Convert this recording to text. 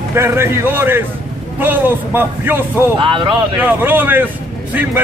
De regidores, todos mafiosos, ladrones, sin.